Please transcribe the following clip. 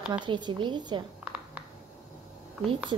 Смотрите, видите? Видите?